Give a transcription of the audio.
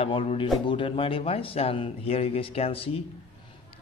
I've already rebooted my device, and here you guys can see.